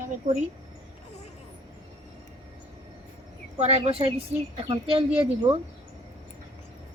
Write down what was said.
করি। কড়াই বসাই দিছি, এখন তেল দিয়ে দিব।